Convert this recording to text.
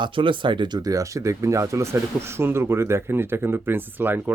আঁচলের সাইডে যদি আসি, দেখবেন যে আঁচলের সাইডে খুব সুন্দর করে দেখেন, এটা কিন্তু প্রিন্সেস লাইন করা।